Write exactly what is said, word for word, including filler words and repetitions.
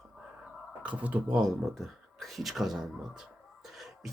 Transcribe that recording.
Kafa topu almadı. Hiç kazanmadı.